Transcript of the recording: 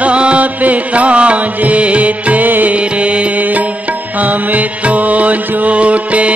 पिताजी तेरे, हम तो झूठे।